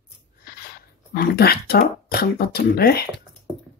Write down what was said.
هكذا حتى تخلطت مليح.